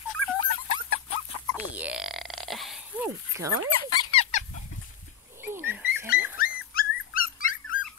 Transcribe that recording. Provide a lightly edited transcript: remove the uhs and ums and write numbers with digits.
Yeah, here we go. Here, little fella.